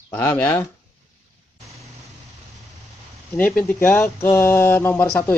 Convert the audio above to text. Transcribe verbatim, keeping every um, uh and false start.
Paham ya? Ini pin tiga ke nomor satu.